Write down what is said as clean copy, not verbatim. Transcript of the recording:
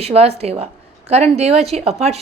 विश्वास ठेवा, कारण देवाची अफाट.